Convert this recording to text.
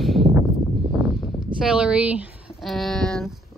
Celery and